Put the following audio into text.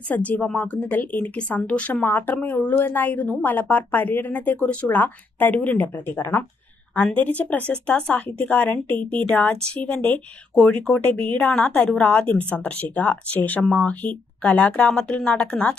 സജീവമാകുന്നതിൽ എനിക്ക് സന്തോഷം മാത്രമേ ഉള്ളൂ എന്നായിരുന്നു മലബാർ പര്യടനത്തെക്കുറിച്ചുള്ള തരൂരിന്റെ പ്രതികരണം. അന്തരിച്ച പ്രശസ്ത സാഹിത്യകാരൻ ടി.പി. രാജീവന്റെ കോഴിക്കോട്ടെ വീടാണ് തരൂർ ആദ്യം സന്ദർശിക്കുക. ശേഷം മാഹി കലാഗ്രാമത്തിൽ നടക്കുന്ന